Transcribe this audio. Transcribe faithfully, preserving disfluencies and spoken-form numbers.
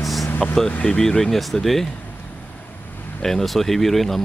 After heavy rain yesterday, and also heavy rain on